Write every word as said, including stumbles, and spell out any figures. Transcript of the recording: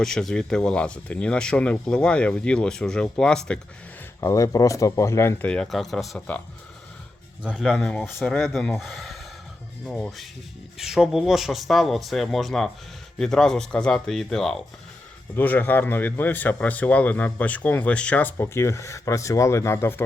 Хоче звідти вилазити. Ні на що не впливає, вділось уже в пластик, але просто погляньте, яка красота. Заглянемо всередину. Ну, що було, що стало, це можна відразу сказати ідеал. Дуже гарно відмився, працювали над бачком весь час, поки працювали над авто.